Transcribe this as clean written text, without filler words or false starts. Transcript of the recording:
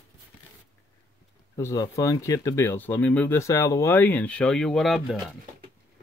This is a fun kit to build. So let me move this out of the way and show you what I've done.